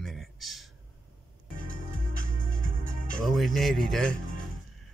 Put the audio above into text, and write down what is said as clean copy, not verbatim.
Minutes. Well, we're nearly there.